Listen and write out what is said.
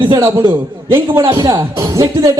Decide ಆಪುಂಡು. ಎಂಕ್ ಬೋಡ ಅಪಿನ next.